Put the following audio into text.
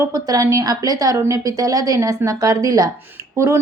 पुत्रांनी आपले तारुण्य पित्याला देण्यास नकार दिला. पुरू.